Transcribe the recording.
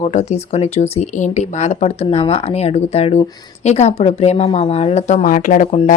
Photo తీసుకొని చూసి ఏంటి బాధపడుతున్నావా అని అడుగుతాడు. ఇక అప్పుడు ప్రేమ మా వాళ్ళతో మాట్లాడకుండా.